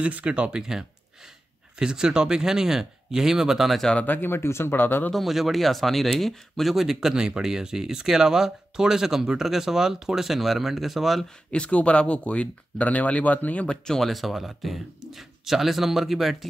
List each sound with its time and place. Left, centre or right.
0.0 s speech: right
0.6 s speech: centre
4.0 s speech: left
5.1 s speech: centre
11.2 s speech: left
13.7 s speech: centre
14.0 s speech: centre